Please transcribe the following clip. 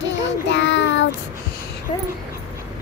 Out.